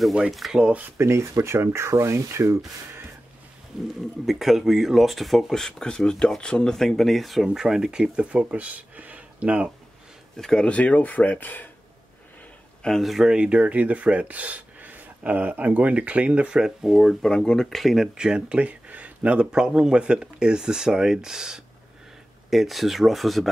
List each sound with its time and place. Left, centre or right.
0.3 s speech: centre
0.6 s speech: centre
0.9 s speech: right
4.3 s speech: centre; by 9.7 s right
10.3 s speech: centre
10.7 s speech: left
12.8 s speech: centre
17.1 s speech: centre